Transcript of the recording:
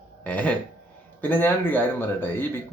പിന്നെ ഞാനൊരു കാര്യം പറയട്ടെ, ഈ ബിഗ്